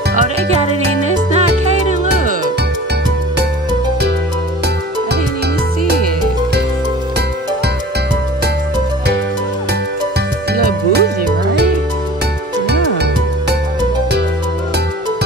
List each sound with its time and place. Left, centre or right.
10.5 s music: right
12.6 s music: right